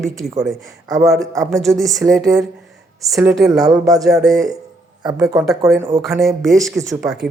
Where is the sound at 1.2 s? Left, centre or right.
Centre.